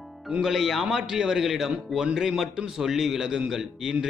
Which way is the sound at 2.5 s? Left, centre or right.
Centre.